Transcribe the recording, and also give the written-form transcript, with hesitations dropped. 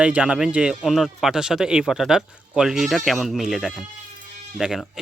জানাবেন যে অন্য পাঠার সাথে এই পাঠাটার কোয়ালিটিটা কেমন মিলে। দেখেন দেখেন।